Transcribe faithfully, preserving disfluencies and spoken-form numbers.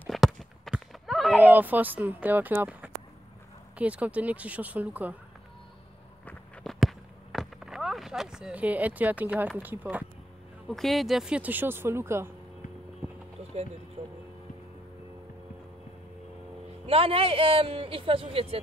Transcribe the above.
Nein! Oh, Pfosten, der war knapp. Okay, jetzt kommt der nächste Schuss von Luca. Ah, scheiße. Okay, Etti hat ihn gehalten, Keeper. Okay, der vierte Schuss von Luca. Das beendet, ich glaube. Nein, hey, ähm, ich versuche jetzt.